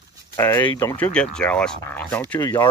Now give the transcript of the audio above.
Hey, don't you get jealous. Don't you?